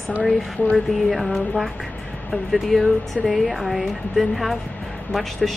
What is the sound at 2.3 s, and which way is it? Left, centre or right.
Speech, centre.